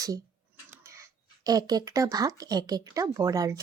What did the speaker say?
এক একটা ভাগ এক একটা বড়ার।